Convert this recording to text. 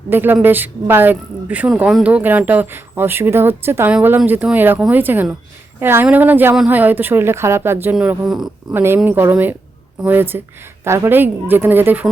দেখলাম বেশ বা ভীষণ গন্ধ, কেন একটা অসুবিধা হচ্ছে। তো আমি বললাম যে তোমার এরকম হয়েছে কেন? এবার আমি মনে করলাম যেমন হয় হয়তো শরীরটা খারাপ, তার জন্য ওরকম মানে এমনি গরমে হয়েছে। তারপরেই যেতে না যেতেই ফোন।